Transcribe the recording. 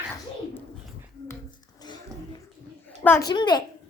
Bak şimdi.